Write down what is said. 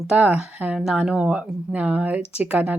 ಅಂತ ನಾನು ಚಿಕನ್.